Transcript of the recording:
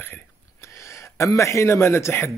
آخره. أما حينما نتحدث.